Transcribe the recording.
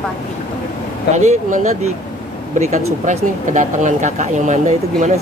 Tadi Manda diberikan surprise nih kedatangan kakaknya Manda itu gimana?